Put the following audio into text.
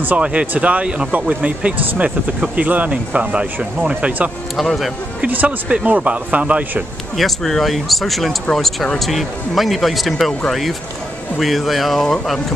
Eye here today, and I've got with me Peter Smith of the Cookie Learning Foundation. Morning, Peter. Hello there. Could you tell us a bit more about the foundation? Yes, we're a social enterprise charity, mainly based in Belgrave, with our